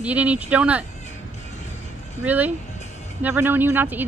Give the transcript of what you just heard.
You didn't eat your donut. Really? Never known you not to eat.